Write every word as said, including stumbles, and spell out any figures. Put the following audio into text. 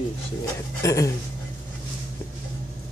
いですね。